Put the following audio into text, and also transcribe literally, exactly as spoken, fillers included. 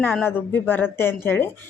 ನಾನು ಅದು ಉಬ್ಬಿ ಬರುತ್ತೆ ಅಂಥೇಳಿ.